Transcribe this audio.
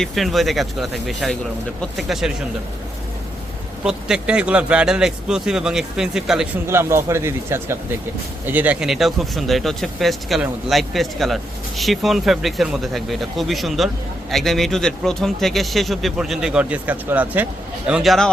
Different ওয়েতে কাজ করা থাকবে এই শাড়িগুলোর মধ্যে। প্রত্যেকটা শাড়ি সুন্দর, প্রত্যেকটা এগুলো ব্রাইডাল এক্সক্লুসিভ এবং এক্সপেন্সিভ কালেকশনগুলো আমরা অফারে দিয়ে দিচ্ছি আজকে আপনাদেরকে। এই যে দেখেন, এটাও খুব সুন্দর, এটা হচ্ছে পেস্ট কালারের মধ্যে, light paste colour, chiffon ফ্যাব্রিক্সের মধ্যে থাকবে। এটা খুবই সুন্দর, একদম A to Z প্রথম থেকে শেষ অবধি পর্যন্ত গর্জিয়াস কাজ করা আছে। এবং যারা